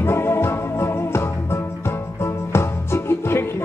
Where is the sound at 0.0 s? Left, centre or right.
Left.